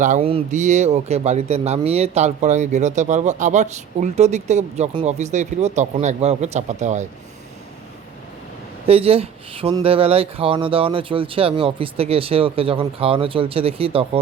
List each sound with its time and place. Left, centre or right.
0.0 s speech: right
8.9 s speech: right